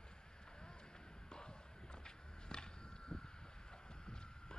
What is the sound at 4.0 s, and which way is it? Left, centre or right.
Clip-clop, left.